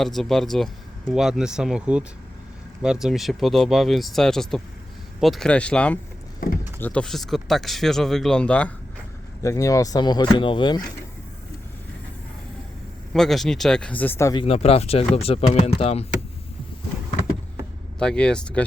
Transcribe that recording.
Bardzo, bardzo ładny samochód. Bardzo mi się podoba, więc cały czas to podkreślam, że to wszystko tak świeżo wygląda, jak niemal w samochodzie nowym. Bagażniczek, zestawik naprawczy, jak dobrze pamiętam. Tak jest.